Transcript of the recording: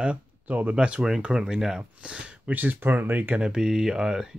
So the meta we're in currently now, which is currently going to be,